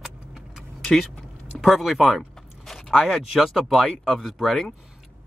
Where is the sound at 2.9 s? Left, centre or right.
Centre.